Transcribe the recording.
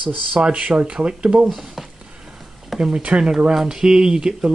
It's a Sideshow collectible. Then we turn it around here, you get the